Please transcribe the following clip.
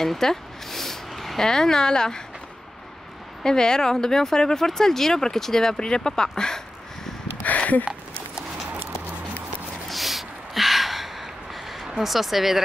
Nala. È vero, dobbiamo fare per forza il giro perché ci deve aprire papà. Non so se vedrete.